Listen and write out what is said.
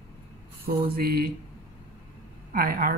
For the IR.